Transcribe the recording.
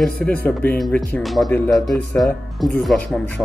Mercedes və BMW kimi modellərdə isə ucuzlaşma müşahidə.